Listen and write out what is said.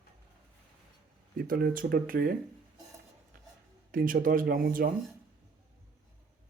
পিতলের ছোট ট্রে, 310 গ্রাম ওজন।